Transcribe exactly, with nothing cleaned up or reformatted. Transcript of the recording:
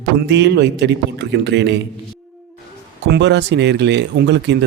புந்தியில் வைத்தடி போற்றுகின்றேனே. கும்பராசி நேயர்களே, உங்களுக்கு இந்த